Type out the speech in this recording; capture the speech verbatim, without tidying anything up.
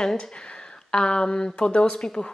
Um, for those people